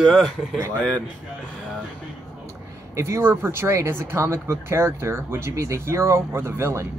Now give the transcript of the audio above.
Yeah. Quiet. Yeah. If you were portrayed as a comic book character, would you be the hero or the villain?